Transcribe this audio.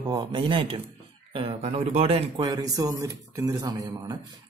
അപ്പോൾ മെയിനായിട്ട് കാരണം ഒരുപാട് എൻക്വയറീസ് വന്നിരിക്കുന്നൊരു സമയമാണ്.